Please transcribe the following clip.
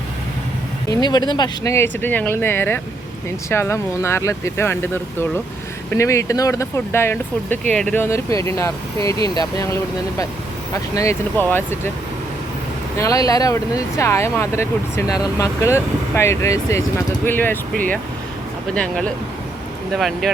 ഇനി ഇവിടുന്ന് ഭക്ഷണം കഴിച്ചിട്ട് ഞങ്ങൾ നേരെ ഇൻഷാ അല്ലാ മൂന്നാറിലെത്തിയിട്ട് വണ്ടി നിർത്തുള്ളൂ. പിന്നെ വീട്ടിൽ നിന്ന് ഇവിടുന്ന് ഫുഡായതുകൊണ്ട് ഫുഡ് കേടുരുമെന്നൊരു പേടിയുണ്ട്. അപ്പോൾ ഞങ്ങൾ ഇവിടുന്ന് തന്നെ ഭക്ഷണം കഴിച്ചിട്ട് പോവാ വെച്ചിട്ട് ഞങ്ങളെല്ലാവരും അവിടുന്ന് ചായ മാത്രമേ കുടിച്ചിട്ടുണ്ടായിരുന്നുള്ളൂ. മക്കൾ ഫ്രൈഡ് റൈസ് കഴിച്ചു. മക്കൾക്ക് വലിയ വിശപ്പില്ല. അപ്പോൾ ഞങ്ങൾ എന്താ വണ്ടി.